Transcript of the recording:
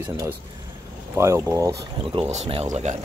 In those bioballs. And look at all the snails I got.